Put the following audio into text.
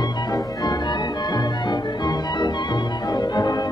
(no speech)